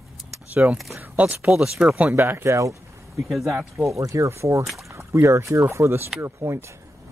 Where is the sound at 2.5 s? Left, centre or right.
Right.